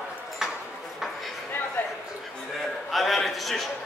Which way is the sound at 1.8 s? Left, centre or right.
Left.